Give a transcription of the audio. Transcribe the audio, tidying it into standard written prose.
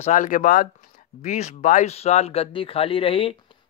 साल के बाद 20-22 साल गद्दी खाली रही।